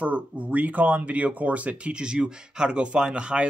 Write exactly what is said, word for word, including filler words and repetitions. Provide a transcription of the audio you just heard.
Recon video course that teaches you how to go find the highest